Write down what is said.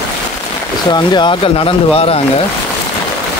So அங்கே ஆட்கள் நடந்து வராங்க.